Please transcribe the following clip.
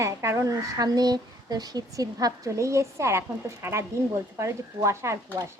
হ্যাঁ, কারণ সামনে তো শীত শীত ভাব চলেই এসছে, আর এখন তো সারা দিন বলতে পারো যে কুয়াশা আর কুয়াশা।